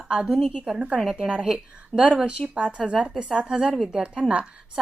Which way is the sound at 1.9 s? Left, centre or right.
Left.